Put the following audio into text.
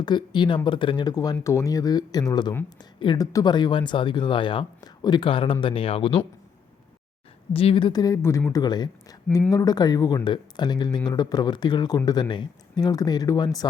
ഈ നമ്പർ തിരഞ്ഞെടുക്കുവാൻ തോന്നിയത് എന്നുള്ളതും എടുത്തു പറയുവാൻ സാധിക്കുന്നതായ ഒരു കാരണം തന്നെയാകുന്നു. ജീവിതത്തിലെ ബുദ്ധിമുട്ടുകളെ നിങ്ങളുടെ കഴിവുകൊണ്ട് അല്ലെങ്കിൽ നിങ്ങളുടെ പ്രവൃത്തികൾ കൊണ്ട് തന്നെ നിങ്ങൾക്ക് നേരിടുവാൻ.